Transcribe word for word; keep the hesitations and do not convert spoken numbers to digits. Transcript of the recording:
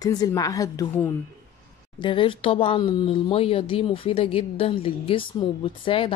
تنزل معاها الدهون. ده غير طبعا ان المية دي مفيدة جدا للجسم وبتساعد.